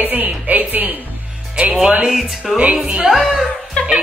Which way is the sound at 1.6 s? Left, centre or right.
Right.